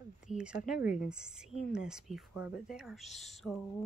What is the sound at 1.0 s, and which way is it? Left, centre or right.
Speech, centre.